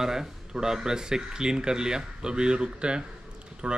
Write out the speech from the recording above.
आ रहा है, थोड़ा ब्रश से क्लीन कर लिया, तो अभी रुकते हैं थोड़ा।